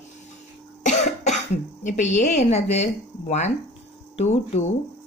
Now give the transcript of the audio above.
இப்போ ஏ என்னது? 1 2 2.